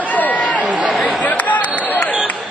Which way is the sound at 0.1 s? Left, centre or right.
Left.